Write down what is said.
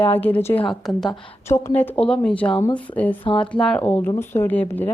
Geleceği hakkında çok net olamayacağımız saatler olduğunu söyleyebilirim.